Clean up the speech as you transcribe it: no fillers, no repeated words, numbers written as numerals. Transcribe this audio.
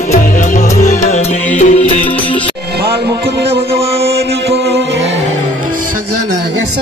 बाल मुकुंद भगवान को। सज्जन।